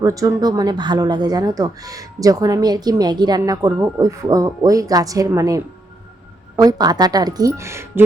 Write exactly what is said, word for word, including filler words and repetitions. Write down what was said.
প্রচণ্ড মানে ভালো লাগে জানো তো। যখন আমি আর কি ম্যাগি রান্না করব, ওই ওই গাছের মানে ওই পাতাটা আর কি।